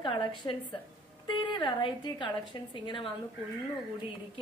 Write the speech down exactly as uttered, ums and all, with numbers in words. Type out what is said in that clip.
Collections, ഒത്തിരി variety collections ഇങ്ങനെ വന്ന് കുന്നുകൂടി ഇരിക്കും.